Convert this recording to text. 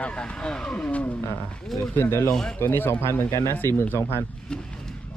เดี๋ยวขึ้นเดี๋ยวลงตัวนี้2,000เหมือนกันนะ42,000